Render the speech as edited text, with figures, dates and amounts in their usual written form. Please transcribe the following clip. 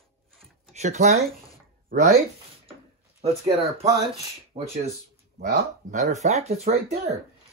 Shaklank, right? Let's get our punch, which is, well, matter of fact, it's right there.